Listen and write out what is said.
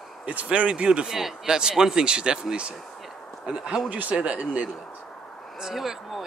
It's very beautiful. That's one thing she definitely said. And how would you say that in Nederlands? Het is heel erg mooi.